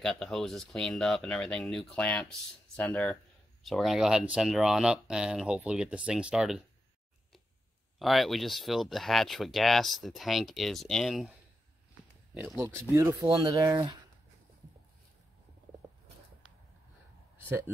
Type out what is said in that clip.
Got the hoses cleaned up and everything, new clamps, sender. So we're going to go ahead and send her on up and hopefully get this thing started. All right, we just filled the hatch with gas. The tank is in. It looks beautiful under there. Sitting